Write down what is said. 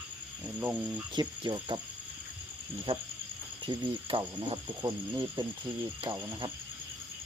ลงคลิปเกี่ยวกับ นี่ครับ ทีวีเก่านะครับ ทุกคนนี่เป็นทีวีเก่านะครับ